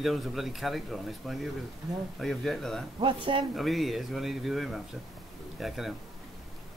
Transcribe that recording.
Down as a bloody character on this, mind you, because No. I object to that. What, I mean, he is. You want to interview him after? Yeah, carry on.